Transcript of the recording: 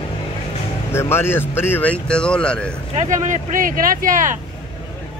De Mari Esprit, $20. Gracias, Mari Esprit, gracias.